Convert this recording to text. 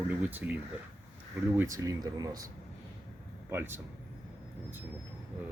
Рульовий циліндр. Рульовий циліндр у нас пальцем цим от.